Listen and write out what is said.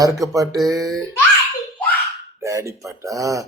யாருக்கு பாட்டு? டேடி பாட்டா?